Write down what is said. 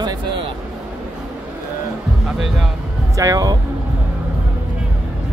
塞车了。咖啡加油！